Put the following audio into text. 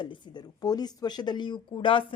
ಸಲ್ಲಿಸಿದರು. ಪೊಲೀಸ್ ವಶದಲ್ಲಿಯೂ ಕೂಡ.